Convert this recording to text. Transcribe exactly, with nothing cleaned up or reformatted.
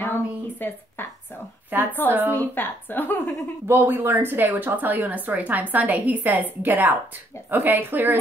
Now he says fatso. Fatso. He calls me fatso. Well, we learned today, which I'll tell you in a story time Sunday, he says, get out. Yes. Okay, clear.